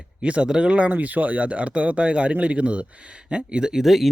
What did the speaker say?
ഈ സദ്രകളിലാണ് അർത്ഥവത്തായ കാര്യങ്ങളിരിക്കുന്നത്. ഇത്.